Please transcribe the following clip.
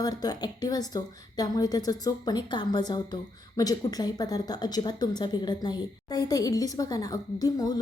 तो ॲक्टिव्ह असतो, त्यामुळे त्याचं चोखपणे काम बजावतो, म्हणजे कुठलाही पदार्थ अजिबात तुमचा बिघडत नाही. आता इथं इडलीच बघा ना, अगदी मऊ.